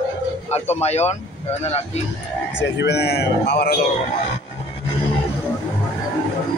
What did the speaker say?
Alto Mayor, que venden aquí. Sí, aquí viene más barato.